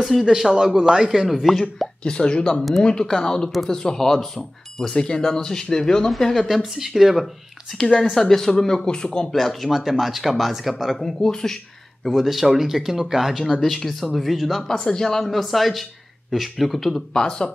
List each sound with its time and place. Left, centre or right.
0.3 s speech: centre
2.0 s speech: centre
7.7 s speech: centre
9.3 s speech: centre
13.4 s speech: centre
14.7 s speech: centre